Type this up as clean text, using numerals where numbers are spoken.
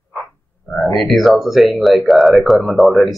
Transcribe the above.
And it is also saying like requirement already